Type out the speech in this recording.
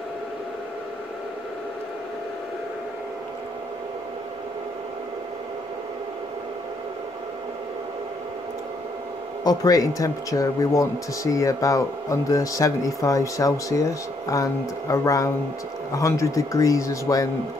Operating temperature, we want to see about under 75 Celsius, and around 100 degrees is when